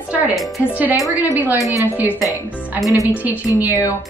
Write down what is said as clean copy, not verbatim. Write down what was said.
Started, because today we're going to be learning a few things. I'm going to be teaching you